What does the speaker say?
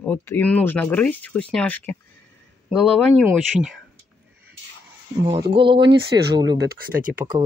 Вот им нужно грызть вкусняшки. Голова не очень. Вот. Голову они свежую любят, кстати, поковырять.